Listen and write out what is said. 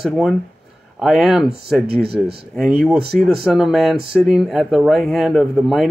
One?" "I am," said Jesus, "and you will see the Son of Man sitting at the right hand of the mighty